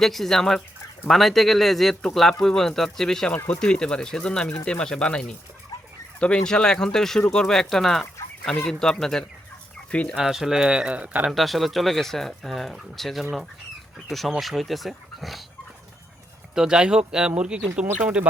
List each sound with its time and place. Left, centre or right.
0.0 s speech: centre
3.3 s speech: left
3.6 s speech: centre
9.9 s speech: centre
10.2 s speech: centre; by 11.3 s right
11.3 s speech: centre
16.6 s speech: centre